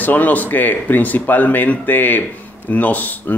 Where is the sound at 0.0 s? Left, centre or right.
Left.